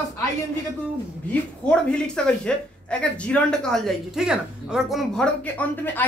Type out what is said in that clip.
ING के तू V4 भी लिख सकै छै, एकर जिरंड कहल जाइ छै, ठीक है ना। अगर कोनो वर्ब के अंत में।